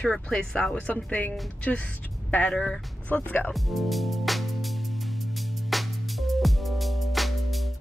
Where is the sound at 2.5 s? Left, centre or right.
Centre.